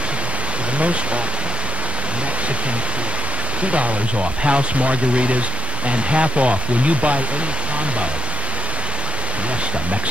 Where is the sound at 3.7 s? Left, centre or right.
Right.